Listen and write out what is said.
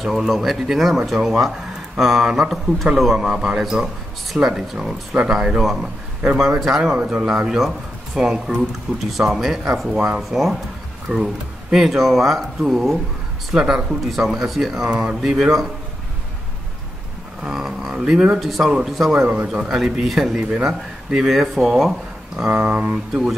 ကျွန်တော်လုပ်မယ်။ဒီသင်ခန်းစာမှာကျွန်တော်ကနောက်တစ်ခုထပ်လုပ်ရမှာဘာလဲဆိုတော့ select တွေကျွန်တော် select တာတွေလုပ်ရမှာ။အဲ့တော့မှာပဲကြားထဲမှာပဲကျွန်တော်လာပြီးတော့ form group တစ်ခုတည်ဆောက်မယ်။ F1 form group ပြီးရင်ကျွန်တော်ကသူ့ကို selector တစ်ခုတည်ဆောက်မယ်။ SC label တော့ label တော့တည်ဆောက်လို့တည်ဆောက်ရပါမယ်ကျွန်တော် LAB ရဲ့ label နော် label for သူ့ကို။